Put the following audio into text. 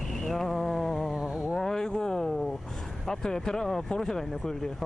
야, 와이고, 앞에 포르쉐가 있네, 911.